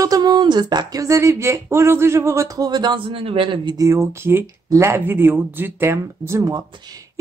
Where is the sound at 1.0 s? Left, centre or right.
Right.